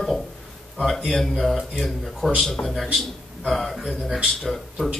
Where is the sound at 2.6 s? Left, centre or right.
Left.